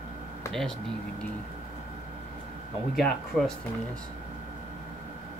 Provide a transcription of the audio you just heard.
That's DVD. And we got crustiness.